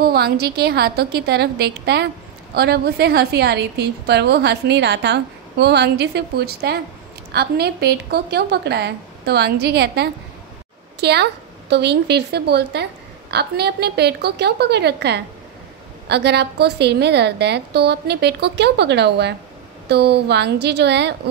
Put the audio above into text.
वो वांगजी के हाथों की तरफ देखता है और अब उसे हंसी आ रही थी, पर वो हंस नहीं रहा था। वो वांगजी से पूछता है, आपने पेट को क्यों पकड़ा है? तो वांगजी कहता है, क्या? तो विंग फिर से बोलता है, आपने अपने पेट को क्यों पकड़ रखा है? अगर आपको सिर में दर्द है तो अपने पेट को क्यों पकड़ा हुआ है? तो वांगजी जो है।